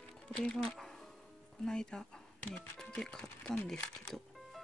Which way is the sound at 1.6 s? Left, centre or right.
Centre.